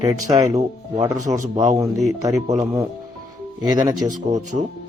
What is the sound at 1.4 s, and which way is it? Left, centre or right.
Speech, right.